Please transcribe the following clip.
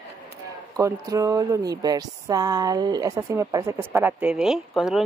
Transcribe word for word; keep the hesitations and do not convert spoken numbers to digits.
Control universal, esta sí me parece que es para T V. Control.